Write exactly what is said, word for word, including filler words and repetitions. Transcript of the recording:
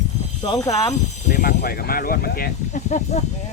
สองสาม ได้มักไข่กับมารวดมาแกะ